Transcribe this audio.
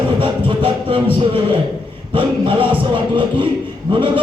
देतात घेतात तो विषय वेगळा आहे, पण मला असं वाटलं की गुन्हेगार.